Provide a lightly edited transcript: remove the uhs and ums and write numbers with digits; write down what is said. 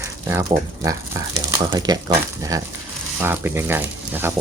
นะครับผมนะเดี๋ยวค่อยๆแกะก่อนนะฮะ ว่าเป็นยังไงนะครับผม